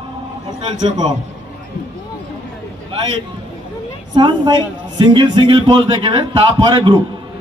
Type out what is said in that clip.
Hotel ଛକ। Light. Sound by. Single single pose ଦେଖେଇବେ, ତାପରେ ଗ୍ରୁପ।